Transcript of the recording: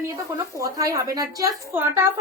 নিয়ে তো কোনো কথাই হবে না, জাস্ট।